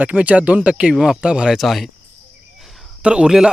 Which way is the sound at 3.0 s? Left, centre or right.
Right.